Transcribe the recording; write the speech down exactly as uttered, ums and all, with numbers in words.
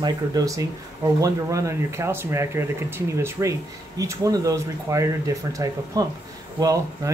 Microdosing, or one to run on your calcium reactor at a continuous rate. Each one of those required a different type of pump. Well, not